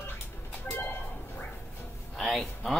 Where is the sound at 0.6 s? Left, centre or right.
Left.